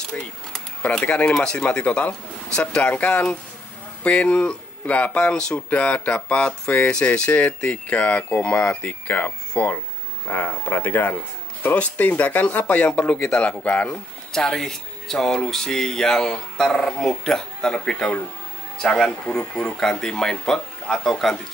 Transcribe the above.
Perhatikan ini masih mati total. Sedangkan pin 8 sudah dapat VCC 3,3 volt. Nah, perhatikan. Terus tindakan apa yang perlu kita lakukan? Cari solusi yang termudah terlebih dahulu. Jangan buru-buru ganti mainboard atau ganti.